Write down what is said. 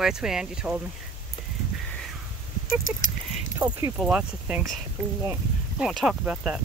That's what Andy told me. Told people lots of things. We won't talk about that.